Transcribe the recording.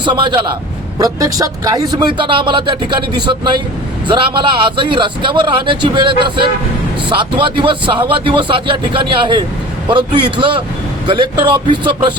समाजाला प्रत्यक्षात काहीच मिळताना आम्हाला त्या ठिकाणी दिसत नाही. जर आम्हाला आजही रस्त्यावर राहण्याची वेळ येत असेल, सातवा दिवस, सहावा दिवस आज या ठिकाणी आहे, परंतु इथलं कलेक्टर ऑफिसचं.